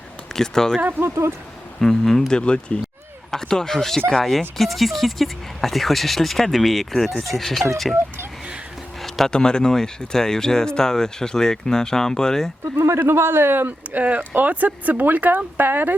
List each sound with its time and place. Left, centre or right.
0.3 s speech: centre
0.8 s speech: right
1.0 s speech: right
1.8 s speech: centre
2.4 s speech: left
3.3 s speech: centre
9.0 s a sound: centre
9.3 s speech: centre
13.0 s speech: right